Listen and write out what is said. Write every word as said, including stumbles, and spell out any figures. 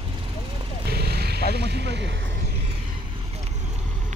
पाहिजे मशीन पाहिजे.